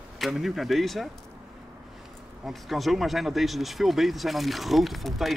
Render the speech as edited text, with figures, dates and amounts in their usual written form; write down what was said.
Ik ben benieuwd naar deze. Want het kan zomaar zijn dat deze dus veel beter zijn dan die grote fonteinen.